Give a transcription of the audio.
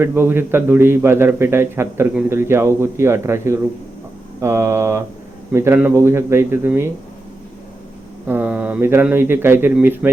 बघू शकता, धुळे ही बाजारपेठ आहे. 76 क्विंटलची आवक होती, 1800 मित्रांनो, बघू शकता इथे तुम्ही. मित्रांनो, इथे काहीतरी मिसमॅच.